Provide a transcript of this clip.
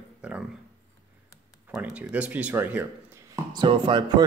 that I'm pointing to, this piece right here. So if I push